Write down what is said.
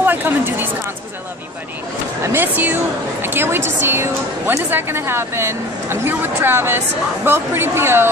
I come and do these cons because I love you, buddy. I miss you. I can't wait to see you. When is that gonna happen? I'm here with Travis. We're both pretty PO.